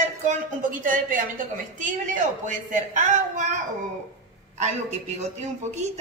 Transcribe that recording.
Con un poquito de pegamento comestible o puede ser agua o algo que pegotee un poquito.